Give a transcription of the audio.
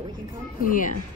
We can come? Yeah.